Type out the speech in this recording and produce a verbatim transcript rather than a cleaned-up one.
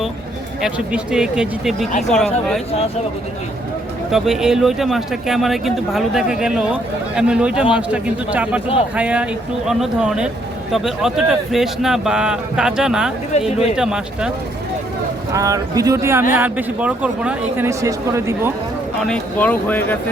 একশো বিশ টাকা কেজিতে বিক্রি করা হয়। তবে এই লইটা মাছটা ক্যামেরায় কিন্তু ভালো দেখা গেল, এমনি লইটা মাছটা কিন্তু চাপা টুপা খায়া একটু অন্য ধরনের, তবে অতটা ফ্রেশ না বা তাজা না এই লইটা মাছটা। আর ভিডিওটি আমি আর বেশি বড় করব না, এখানে শেষ করে দিব, অনেক বড় হয়ে গেছে।